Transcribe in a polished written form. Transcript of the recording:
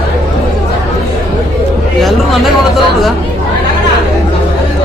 ಎಲ್ಲರೂ ನನ್ನೇ ನೋಡತ್ತಾರ ಹುಡುಗ.